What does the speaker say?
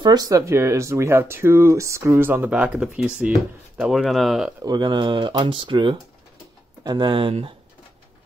First step here is we have two screws on the back of the PC that we're gonna unscrew, and then